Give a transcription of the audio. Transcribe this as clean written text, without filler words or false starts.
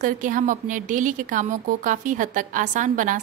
करके हम अपने डेली के कामों को काफ़ी हद तक आसान बना।